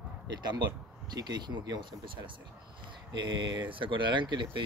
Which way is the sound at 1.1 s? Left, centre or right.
Right.